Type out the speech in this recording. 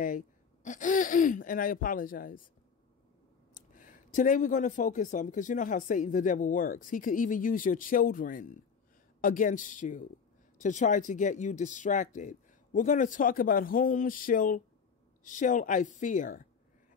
And I apologize. Today we're going to focus on, because you know how Satan the devil works. He could even use your children against you to try to get you distracted. We're going to talk about whom shall I fear?